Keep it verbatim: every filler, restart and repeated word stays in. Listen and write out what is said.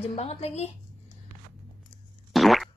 Tajam banget lagi.